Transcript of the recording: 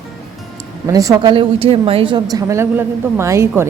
মানে সকালে উঠে মাই সব ঝামেলাগুলো কিন্তু মাই করে।